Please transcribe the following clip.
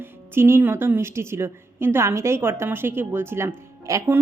চিনির মতো মিষ্টি ছিল। কিন্তু আমি তাই কর্তামশাইকে বলছিলাম, এখন।